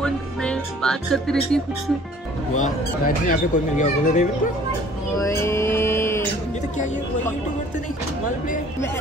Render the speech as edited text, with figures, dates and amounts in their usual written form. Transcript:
मैं बात करती रहती हूँ खुद से। वाह, आज यहाँ पे कोई मिल गया बोले रेवन को। ओए। ये तो क्या, ये वही यूट्यूबर तो नहीं मालूम है।